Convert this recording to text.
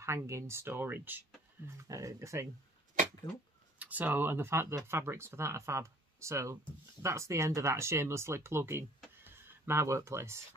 Hanging storage thing. Cool. So, and the fabrics for that are fab. So that's the end of that, shamelessly plugging my workplace.